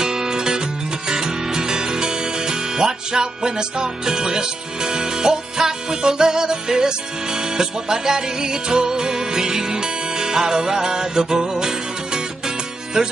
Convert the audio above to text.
Watch out when they start to twist. Hold tight with a leather fist. That's what my daddy told me, how to ride the bull. There's